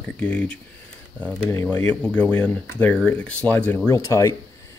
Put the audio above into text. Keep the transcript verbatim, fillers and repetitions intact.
Gauge. Uh, but anyway, it will go in there. It slides in real tight.